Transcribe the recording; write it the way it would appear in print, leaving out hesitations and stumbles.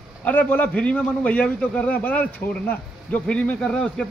अरे बोला फ्री में मनु भैया भी तो कर रहे हैं। बोला छोड़ना, जो फ्री में कर रहा है उसके।